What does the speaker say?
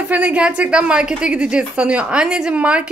Seferine gerçekten markete gideceğiz sanıyor. Anneciğim, market.